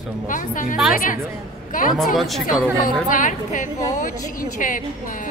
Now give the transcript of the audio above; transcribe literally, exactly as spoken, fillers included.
Մասին իմ վերաբերյալ նման բան չի կարող լինել։ Թե ոչ, ինչ է։